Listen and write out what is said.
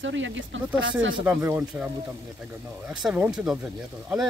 Jak jest pan w pracy No to syn se tam wyłączy, albo tam nie tego, no. Jak se wyłączy, dobrze, nie, to, ale.